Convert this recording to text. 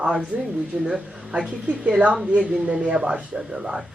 Arzın gücünü hakiki kelam diye dinlemeye başladılar.